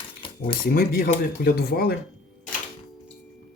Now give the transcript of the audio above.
Ось, і ми бігали, колядували.